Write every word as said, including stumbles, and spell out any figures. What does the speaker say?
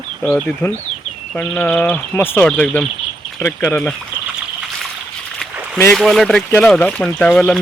अ, तिथून. पण अ, मस्त वाटतं एकदम ट्रेक करायला. मी एक वेळेला ट्रेक केला होता, पण त्यावेळेला.